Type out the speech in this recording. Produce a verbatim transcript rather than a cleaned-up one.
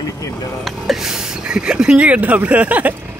நீங்க கேட்டாப்ல.